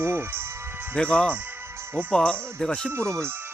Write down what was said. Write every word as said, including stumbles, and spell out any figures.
내가 오빠 내가 심부름을.